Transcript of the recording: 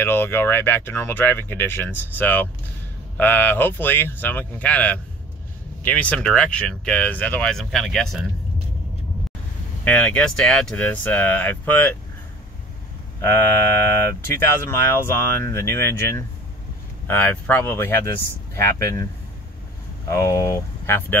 It'll go right back to normal driving conditions. So hopefully someone can kind of give me some direction, because otherwise I'm kind of guessing. And I guess to add to this, I've put 2,000 miles on the new engine. I've probably had this happen, oh, half a